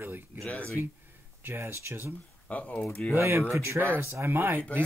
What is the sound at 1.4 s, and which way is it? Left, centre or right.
Speech, right.